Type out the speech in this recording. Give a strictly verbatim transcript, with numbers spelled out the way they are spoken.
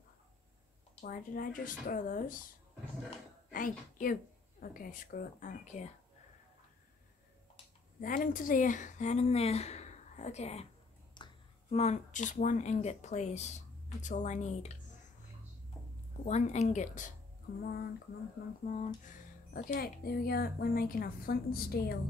Why did I just throw those? Hey, you! Okay, screw it. I don't care. That into there, that in there. Okay. Come on, just one ingot, please. That's all I need. One ingot. Come on, come on, come on, come on. Okay, there we go. We're making a flint and steel.